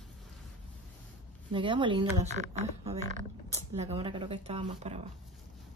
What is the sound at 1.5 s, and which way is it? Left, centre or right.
Speech, centre.